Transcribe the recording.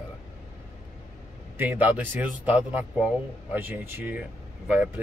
Tem dado esse resultado na qual a gente vai apresentar.